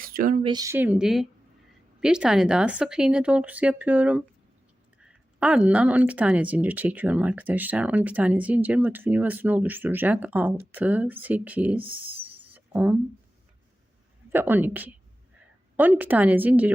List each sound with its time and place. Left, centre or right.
0.0 s speech: right
0.4 s speech: centre
11.8 s speech: right
12.5 s a sound: centre
14.3 s speech: centre